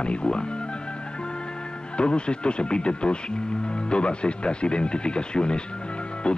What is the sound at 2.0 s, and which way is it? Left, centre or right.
Speech, left.